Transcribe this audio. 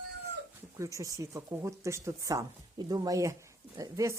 Включу світло, когут ти ж тут сам. І думає, ви.